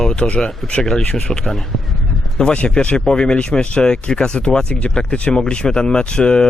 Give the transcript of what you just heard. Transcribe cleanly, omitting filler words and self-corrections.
To, że przegraliśmy spotkanie. No właśnie, w pierwszej połowie mieliśmy jeszcze kilka sytuacji, gdzie praktycznie mogliśmy ten mecz